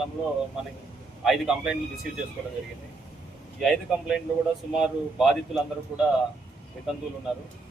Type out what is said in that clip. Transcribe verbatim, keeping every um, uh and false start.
లో మనకి ఐదు కంప్లైంట్లు రిసీవ్ చేసుకోవడం జరిగింది. ఈ ఐదు కంప్లైంట్లు కూడా సుమారు బాధితులందరూ కూడా వితంతువులు ఉన్నారు.